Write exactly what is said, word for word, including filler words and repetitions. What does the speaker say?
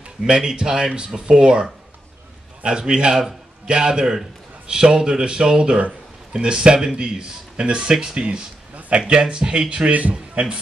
Many times before, as we have gathered shoulder to shoulder in the seventies and the sixties against hatred and.